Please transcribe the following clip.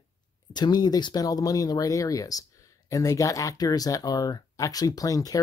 To me, they spent all the money in the right areas, and they got actors that are actually playing characters.